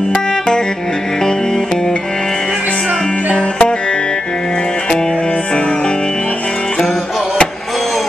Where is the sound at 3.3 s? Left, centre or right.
Left.